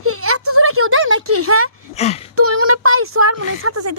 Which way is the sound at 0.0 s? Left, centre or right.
Right.